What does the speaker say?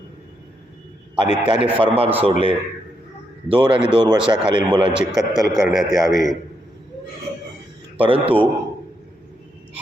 आणि त्याने फरमान सोडले, 2 आणि 2 वर्षाखालील मुलांची कत्तल करण्यात यावी. परंतु.